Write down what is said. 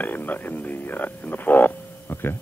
In the fall. Okay.